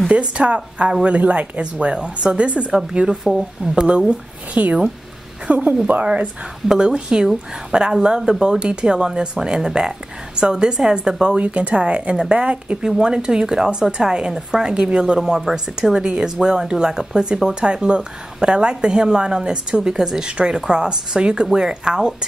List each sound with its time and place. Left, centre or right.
0.1 s speech: right
4.6 s speech: right
6.7 s speech: centre
11.4 s speech: right
15.1 s speech: centre